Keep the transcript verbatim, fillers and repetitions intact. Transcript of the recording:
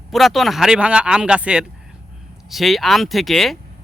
পুরাতন হাড়িভাঙা আম গাছের সেই আম থেকে।